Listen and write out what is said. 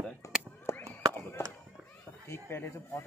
है, आप बताओ। ठीक पहले से बहुत।